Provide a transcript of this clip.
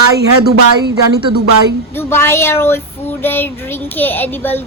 হ্যাঁ দুবাই, জানি তো দুবাই। দুবাই আর ওই ফুড এর ড্রিঙ্কে এডিবল।